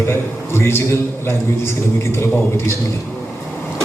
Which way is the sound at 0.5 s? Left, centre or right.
Left.